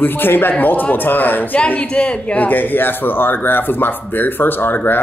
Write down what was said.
He came back multiple times. Yeah, he did. Yeah. He asked for the autograph. It was my very first autograph.